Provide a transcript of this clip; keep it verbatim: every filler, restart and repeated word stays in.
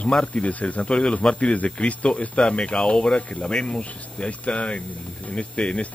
Mártires, el Santuario de los Mártires de Cristo, esta mega obra que la vemos, este, ahí está en, el, en este, en este.